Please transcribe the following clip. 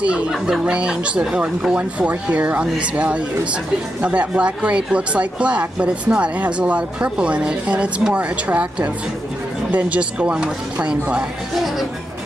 See the range that I'm going for here on these values. Now that black grape looks like black, but it's not. It has a lot of purple in it, and it's more attractive than just going with plain black.